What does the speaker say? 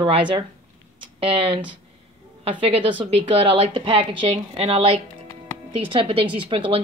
And I figured this would be good. I like the packaging, and I like these type of things you sprinkle on.